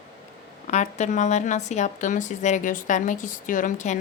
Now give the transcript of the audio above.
Arttırmaları nasıl yaptığımı sizlere göstermek istiyorum.